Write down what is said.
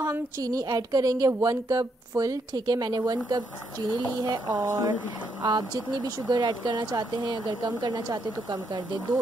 हम चीनी ऐड करेंगे 1 कप फुल, ठीक है। मैंने 1 कप चीनी ली है और आप जितनी भी शुगर ऐड करना चाहते हैं, अगर कम करना चाहते हैं तो कम कर दें। 2